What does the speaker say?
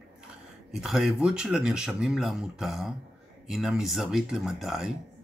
התחייבות של הנרשמים לעמותה הינה מזערית למדי.